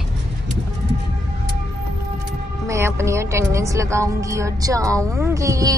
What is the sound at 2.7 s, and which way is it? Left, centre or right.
A woman's voice, centre.